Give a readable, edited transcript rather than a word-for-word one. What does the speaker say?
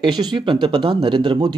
यशस्वी पंतप्रधान नरेंद्र मोदी.